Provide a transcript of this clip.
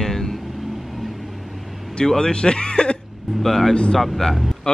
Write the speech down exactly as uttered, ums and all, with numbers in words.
And do other shit. But I've stopped that.